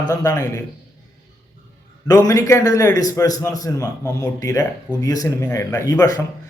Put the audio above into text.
എന്താണെങ്കിൽ Dominic and ladies purse എന്ന് പറഞ്ഞ cinema, മമ്മൂട്ടിയുടെ പുതിയ സിനിമയായിട്ടുള്ള ഈ വർഷം